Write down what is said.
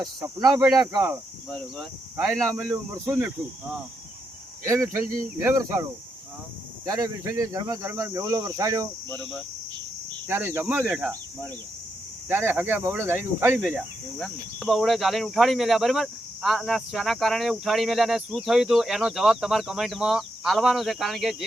સપના પડ્યા કાળ. બરોબર. કાંઈ ના મળ્યું મરસું મીઠું. એ વિઠ્ઠલજી મેં વરસાડો. ત્યારે વિઠ્ઠલજી ધર્મ ધર્મ મેવલો વરસાડ્યો. ત્યારે જમવા બેઠા. ત્યારે હગ્યા બવડે ધારીને ઉઠાડી મેલ્યા. એવું એમ ને? બવડે ચાલીને ઉઠાડી મેલ્યા, બરોબર. આના શાના કારણે ઉઠાડી મેલ્યા અને શું થયું હતું એનો જવાબ તમારે કમેન્ટમાં આલવાનો છે, કારણ કે જે